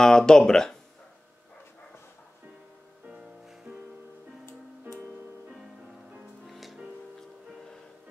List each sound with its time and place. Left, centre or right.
0.0 s speech: centre
3.1 s music: centre
6.4 s music: centre